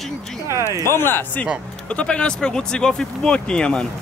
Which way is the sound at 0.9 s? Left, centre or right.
Left.